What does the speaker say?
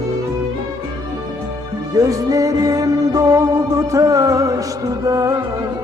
Gözlerim doldu taştı da.